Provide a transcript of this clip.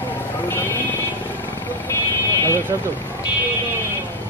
Alu sab tu.